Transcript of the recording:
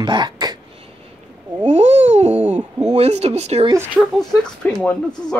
Back. Ooh, who is the mysterious 666 penguin? This is